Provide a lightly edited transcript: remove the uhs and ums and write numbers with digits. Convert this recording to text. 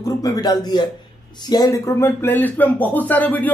Group में भी डाल दिया है। CIL recruitment playlist में हम बहुत सारे वीडियो।